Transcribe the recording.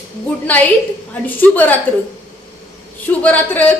Good night आणि शुभरात्र, शुभरात्र.